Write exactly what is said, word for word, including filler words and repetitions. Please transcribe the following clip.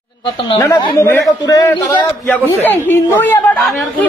না না, তুই মোবাইলে কর, তোরে তারা ইয়া করছে। নিজে হিন্দু। এবার।